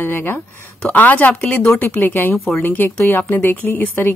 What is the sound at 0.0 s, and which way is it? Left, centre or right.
Speech, left.